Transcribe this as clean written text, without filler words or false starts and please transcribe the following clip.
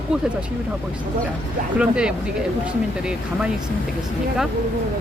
곳에서 시위를 하고 있습니다. 그런데 우리 애국 시민들이 가만히 있으면 되겠습니까?